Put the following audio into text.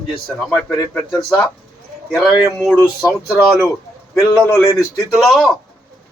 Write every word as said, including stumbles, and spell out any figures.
చేశాను. అమ్మాయి పేరు ఏం పేరు తెలుసా? ఇరవై మూడు సంవత్సరాలు పిల్లలు లేని స్థితిలో.